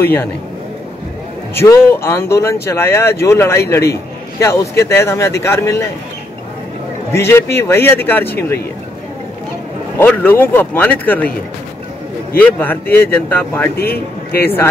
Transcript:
लोहिया ने जो आंदोलन चलाया, जो लड़ाई लड़ी, क्या उसके तहत हमें अधिकार मिल रहे हैं? बीजेपी वही अधिकार छीन रही है और लोगों को अपमानित कर रही है। ये भारतीय जनता पार्टी के।